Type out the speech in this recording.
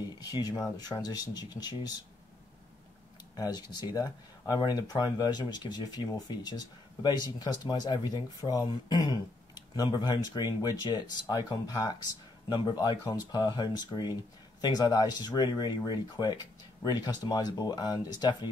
Huge amount of transitions you can choose, as you can see there. I'm running the Prime version, which gives you a few more features, but basically you can customize everything from number of home screen widgets, icon packs, number of icons per home screen, things like that. It's just really, really, really quick, really customizable, and it's definitely